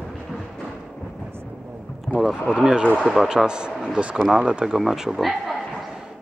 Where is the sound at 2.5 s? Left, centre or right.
Centre.